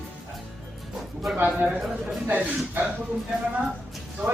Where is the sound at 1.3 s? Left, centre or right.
Right.